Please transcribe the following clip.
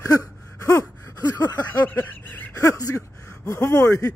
Mooi.